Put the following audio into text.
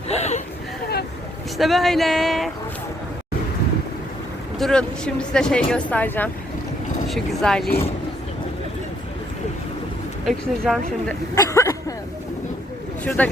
İşte böyle. Durun, şimdi size şey göstereceğim. Şu güzelliği. Öksüreceğim şimdi. Şurada.